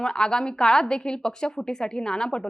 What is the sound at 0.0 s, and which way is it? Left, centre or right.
Speech, centre.